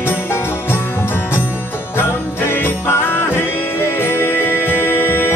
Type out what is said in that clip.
Come take my hand.